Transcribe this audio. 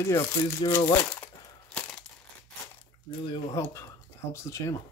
Video, please give it a like. Really will helps the channel.